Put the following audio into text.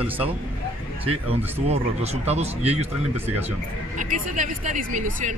Del Estado, sí, donde estuvo los resultados y ellos traen la investigación. ¿A qué se debe esta disminución?